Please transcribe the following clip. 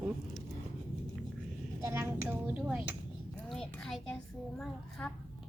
กำลังดูด้วย มีใครจะซื้อมั่งครับ